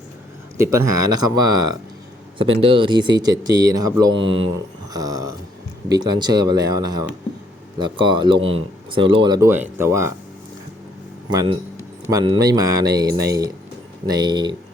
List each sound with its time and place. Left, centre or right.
0.5 s speech: centre
2.4 s speech: right
11.3 s speech: centre